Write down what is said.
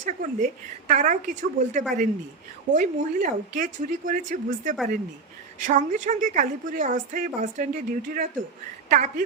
করলে তারাও কিছু বলতে পারেননি। ওই মহিলাও কে চুরি করেছে বুঝতে পারেননি। সঙ্গে সঙ্গে কালীপুরে অস্থায়ী বাসস্ট্যান্ডে ডিউটিরত ট্রাফিক।